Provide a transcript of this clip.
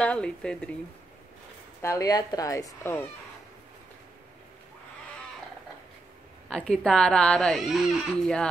Tá ali, Pedrinho. Tá ali atrás, ó. Aqui tá a arara e a